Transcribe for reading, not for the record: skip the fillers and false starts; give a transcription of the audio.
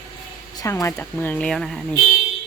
ช่างมาจากเมืองแล้วนะคะนี่